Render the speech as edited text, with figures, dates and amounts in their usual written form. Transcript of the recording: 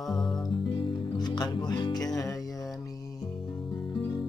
في قلبه حكاية مين.